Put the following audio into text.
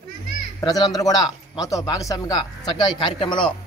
ప్రజలందరూ కూడా మాతో భాగస్వామిగా చక్కగా ఈ కార్యక్రమంలో.